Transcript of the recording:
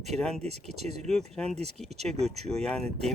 Fren diski çiziliyor. Fren diski içe göçüyor. Yani.